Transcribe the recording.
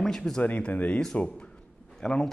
Realmente precisaria entender isso, ela não.